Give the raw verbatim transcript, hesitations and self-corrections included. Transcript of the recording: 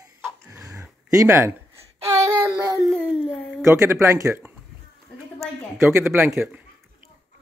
He-Man. Go get the blanket. Go get the blanket. Go get the blanket.